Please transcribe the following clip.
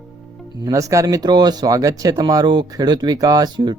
નમસ્કાર મિત્રો, સ્વાગત છે તમારું ખેડૂત વિકાસ.